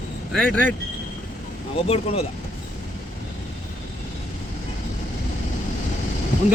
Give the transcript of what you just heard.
Right right. ಒಬ್ಬ ಹೊಡ್ಕೊಂಡು ಹೋದ.